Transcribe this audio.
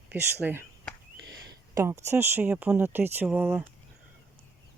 Пішли. Так, це ще я понатицювала.